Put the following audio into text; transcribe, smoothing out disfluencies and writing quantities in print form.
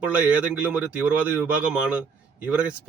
ഉള്ള ഏതെങ്കിലും ഒരു തീവ്രവാദി വിഭാഗമാണ് ഇവരെ.